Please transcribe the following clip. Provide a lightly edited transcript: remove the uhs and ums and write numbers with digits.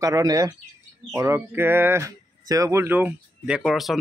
Karone, odokké sé bulu dung decoration.